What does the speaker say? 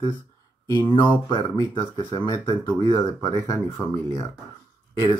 Y no permitas que se meta en tu vida de pareja ni familiar. Eres